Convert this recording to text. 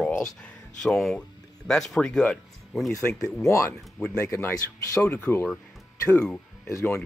So that's pretty good when you think that one would make a nice soda cooler, two is going to